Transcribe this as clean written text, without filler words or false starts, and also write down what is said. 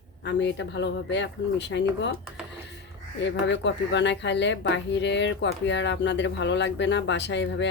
আমি এটা ভালোভাবে এখন মিশাই নিব। এভাবে কফি বানায় খাইলে বাহিরের কফি আর আপনাদের ভালো লাগবে না। বাসায় এভাবে।